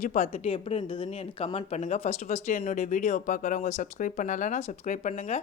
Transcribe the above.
பார்த்துட்டு எப்படி இருந்ததுன்னு எனக்கு கமெண்ட் பண்ணுங்கள். ஃபஸ்ட்டு என்னுடைய வீடியோ பார்க்குறவங்க சப்ஸ்கிரைப் பண்ணலைன்னா சப்ஸ்கிரைப் பண்ணுங்கள்.